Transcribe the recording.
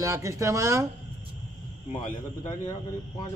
यहाँ किस टाइम आया? माले तो पिताजी यहाँ करीब 5।